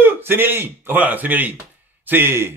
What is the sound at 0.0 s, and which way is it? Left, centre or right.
A man's voice, right.